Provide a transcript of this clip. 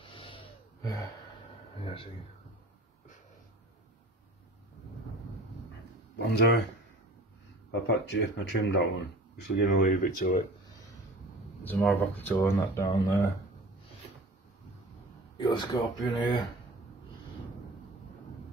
Yeah, see. Bonsai, Apache, I trimmed that one. Just going to leave it to it. There's a more Apache on that down there. Got a scorpion here.